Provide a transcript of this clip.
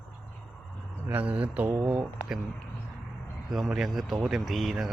รังหื้อโตเต็ม คือเอามาเลี้ยงคือโตเต็มทีนะคร